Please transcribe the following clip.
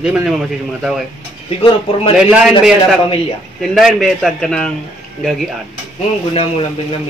Di man nimo masisi mga tao kay. Siguro formal sila Lain-lain ba sila pamilya. Tindahan betag ka ng gagian. Kung guna mo lambing-lambing.